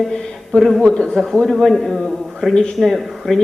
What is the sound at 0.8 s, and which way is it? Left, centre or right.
Speech, left.